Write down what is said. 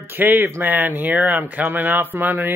Caveman here. I'm coming out from underneath.